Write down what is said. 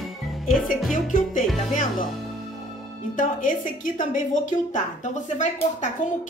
Esse aqui eu quiltei, tá vendo, ó? Então, esse aqui também vou quiltar. Então, você vai cortar como